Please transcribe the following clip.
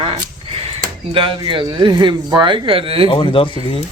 ডর করে, ভয় করে। অবনি ধরছে দেখি।